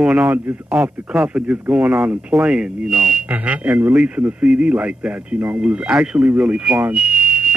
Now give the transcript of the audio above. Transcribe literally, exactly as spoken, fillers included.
Going on just off the cuff and just going on and playing, you know, Mm-hmm. and releasing a C D like that, you know, it was actually really fun.